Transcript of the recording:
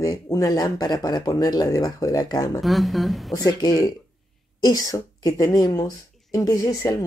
Una lámpara para ponerla debajo de la cama. O sea que eso que tenemos embellece al